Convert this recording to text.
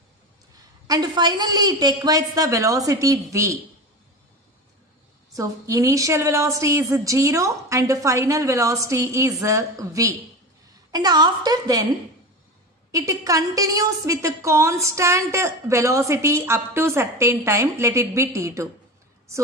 And finally it acquires the velocity v. So initial velocity is 0 and the final velocity is v. And after then, it continues with a constant velocity up to certain time, let it be t2. So